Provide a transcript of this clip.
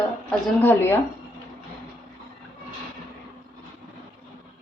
अजून घालूया.